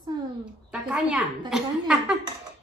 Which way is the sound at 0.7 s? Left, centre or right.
Centre.